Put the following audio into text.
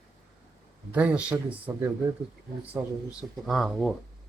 Де я ще десь садив? Де я тут відсаджував все? А, о.